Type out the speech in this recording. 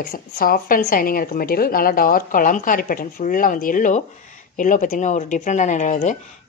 Soft and shining இருக்க material. நல்லா dark Kalamkari pattern. ஃபுல்லாக வந்து எல்லோ. எல்லோ பார்த்தீங்கன்னா ஒரு டிஃப்ரெண்டான எல்லோ இது.